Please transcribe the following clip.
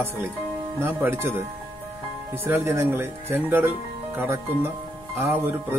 ക്ലാസ്സുകളിൽ നാം പഠിച്ചത് ഇസ്രായേൽ ജനങ്ങളെ ചെങ്കടൽ കടക്കുന്ന ആ ഒരു